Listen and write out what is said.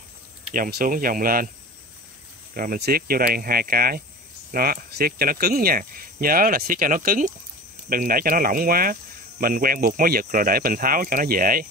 Vòng xuống vòng lên. Rồi mình siết vô đây hai cái. Nó siết cho nó cứng nha. Nhớ là siết cho nó cứng, đừng để cho nó lỏng quá. Mình quen buộc mối giật rồi để mình tháo cho nó dễ.